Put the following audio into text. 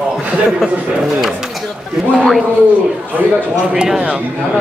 기본적으로 저희가 정하는 졸려요.